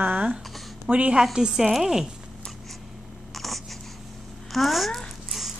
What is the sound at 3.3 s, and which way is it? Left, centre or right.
Writing, centre.